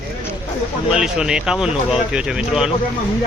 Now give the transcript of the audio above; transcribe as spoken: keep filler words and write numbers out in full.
ચુમ્માલીસો ને એકાવનનો ભાવ થયો છે મિત્રો આનો.